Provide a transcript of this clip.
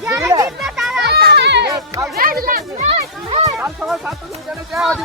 কাল সকাল 7টার সময়।